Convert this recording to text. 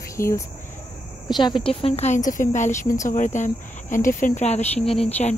Heels, which are with different kinds of embellishments over them, and different ravishing and enchanting.